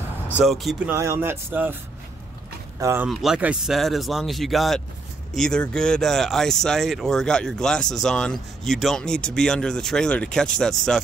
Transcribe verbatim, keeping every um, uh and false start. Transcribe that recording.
So keep an eye on that stuff. Um, like I said, as long as you got either good uh, eyesight or got your glasses on, you don't need to be under the trailer to catch that stuff.